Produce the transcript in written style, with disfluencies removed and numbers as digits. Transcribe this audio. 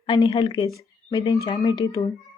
आणि हलकेच मी त्यांच्या मिठीतून.